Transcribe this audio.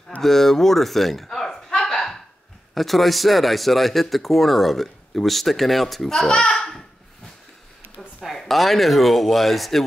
The water thing. Oh, it's Peppa. That's what I said. I said I hit the corner of it. It was sticking out too far. I knew who it was. It